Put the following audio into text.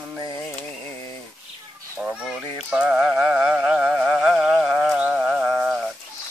হবরে পার।